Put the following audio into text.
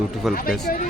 Beautiful place.